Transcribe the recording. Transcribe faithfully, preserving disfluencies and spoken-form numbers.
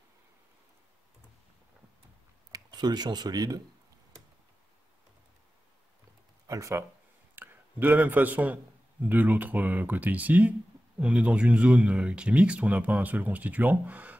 Solution solide, alpha. De la même façon, de l'autre côté ici, on est dans une zone qui est mixte, on n'a pas un seul constituant.